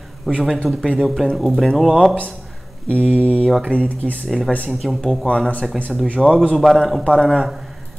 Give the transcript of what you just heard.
O Juventude perdeu o Breno Lopes e eu acredito que ele vai sentir um pouco na sequência dos jogos. O Paraná.